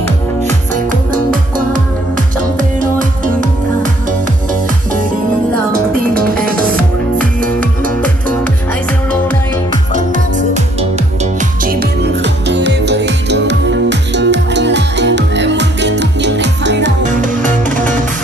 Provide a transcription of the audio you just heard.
Phải cố gắng bước qua, chẳng thể nói thứ tha. Người đi làm tim em buồn vì những tổn thương, ai gieo lâu nay vẫn nát rồi. Chỉ biết khóc cười vậy thôi. Nếu anh là em muốn kết thúc nhưng anh phải đau.